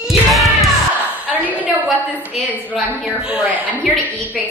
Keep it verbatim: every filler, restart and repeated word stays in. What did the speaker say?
Yeah! I don't even know what this is, but I'm here for it. I'm here to eat basically.